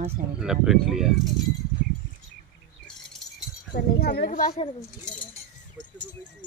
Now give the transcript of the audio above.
लपेट लिया। हम लोग के पास है।